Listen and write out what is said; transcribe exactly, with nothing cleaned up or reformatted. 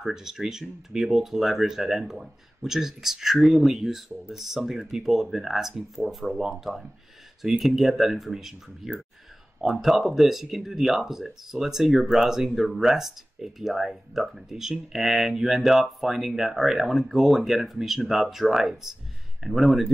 Registration to be able to leverage that endpoint, which is extremely useful. This is something that people have been asking for for a long time. So you can get that information from here. On top of this, you can do the opposite. So let's say you're browsing the REST A P I documentation and you end up finding that, all right, I wanna go and get information about drives. And what I wanna do